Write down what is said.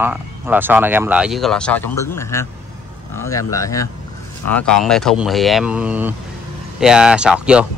Đó, lò xo này găm lại với cái lò xo chống đứng nè ha. Đó, găm lại ha. Đó, còn đây thun thì em sọt vô.